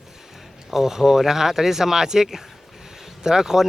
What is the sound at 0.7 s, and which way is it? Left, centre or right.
A man's voice, centre.